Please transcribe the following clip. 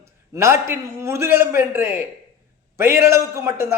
நாட்டின் முதுகெலும்பு என்று பெயரளவுக்கு மட்டும்தான்.